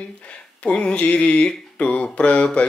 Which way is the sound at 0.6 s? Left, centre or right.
Left.